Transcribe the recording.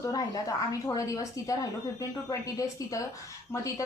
तो राहिला. तर आम्ही थोडे दिवस तिथं राहिलो, 15 to 20 days तिथं. मग तिथं.